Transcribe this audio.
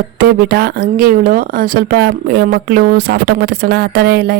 ಅತ್ತೆ ಬಿಟ್ಟ. ಹಂಗೆ ಇವಳು ಸ್ವಲ್ಪ ಮಕ್ಕಳು ಸಾಫ್ಟಾಗಿ ಮಾತಾಡ್ಸೋಣ, ಆ ಥರ ಎಲ್ಲ.